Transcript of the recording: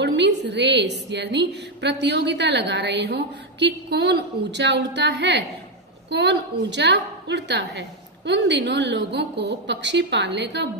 Means race, यानी प्रतियोगिता लगा रहे हो कि कौन ऊंचा उड़ता है, कौन ऊंचा उड़ता है। उन दिनों लोगों को पक्षी पालने का।